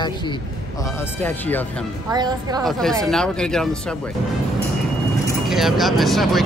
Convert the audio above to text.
Actually, a statue of him. All right, let's get on the subway. Okay, so now we're going to get on the subway. Okay, I've got my subway.